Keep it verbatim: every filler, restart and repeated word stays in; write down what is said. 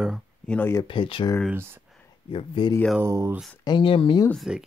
You know, your pictures, your videos, and your music.